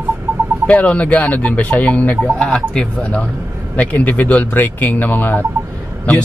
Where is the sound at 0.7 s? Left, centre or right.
Centre.